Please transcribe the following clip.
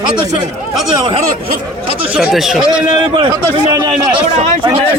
2700।